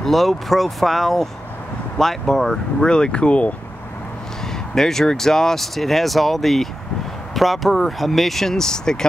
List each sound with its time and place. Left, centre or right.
0.0 s speech: centre
2.9 s speech: centre
4.5 s speech: centre